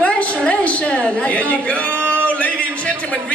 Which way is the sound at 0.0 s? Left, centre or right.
Left.